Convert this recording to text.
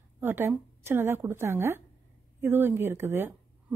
ஒரு டைம் சின்னதாக கொடுத்தாங்க. இதுவும் இங்கே இருக்குது.